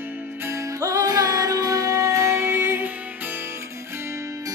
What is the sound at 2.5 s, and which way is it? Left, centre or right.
Music, right.